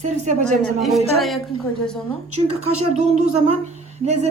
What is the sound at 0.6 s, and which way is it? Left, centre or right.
Speech, centre.